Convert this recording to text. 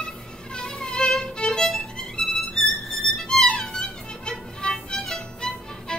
(no speech)